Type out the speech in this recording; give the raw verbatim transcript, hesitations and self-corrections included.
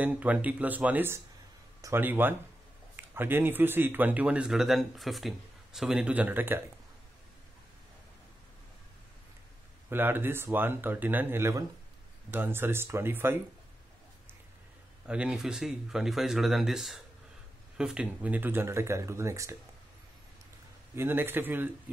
Then twenty plus one is twenty-one. Again, if you see, twenty-one is greater than fifteen, so we need to generate a carry. We'll add this one, thirty-nine, eleven. The answer is twenty-five. Again, if you see, twenty-five is greater than this fifteen, we need to generate a carry to the next step. In the next step, you will